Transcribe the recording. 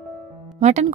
Mutton.